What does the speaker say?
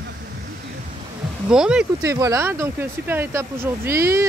Bon, bah écoutez, voilà, donc super étape aujourd'hui.